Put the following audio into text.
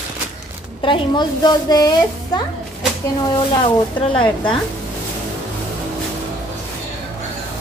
Trajimos dos de esta. Es que no veo la otra, la verdad.